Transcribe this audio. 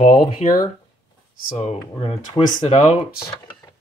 Bulb here. So we're going to twist it out.